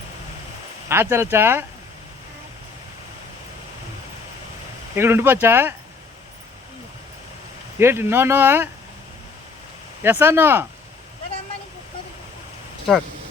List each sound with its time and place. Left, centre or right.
0.9 s speech: centre
4.9 s speech: centre
7.8 s speech: centre
10.0 s speech: centre